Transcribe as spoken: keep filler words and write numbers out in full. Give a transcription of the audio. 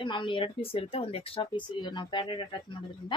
ಮಾಮೂಲಿ ಎರಡು ಪೀಸ್ ಇರುತ್ತೆ, ಒಂದು ಎಕ್ಸ್ಟ್ರಾ ಪೀಸ್ ನಾವು ಪ್ಯಾಡೆಡ್ ಅಟ್ಯಾಚ್ ಮಾಡೋದ್ರಿಂದ.